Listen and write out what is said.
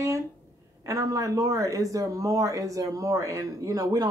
And I'm like, Lord, is there more? Is there more? And, you know, we don't.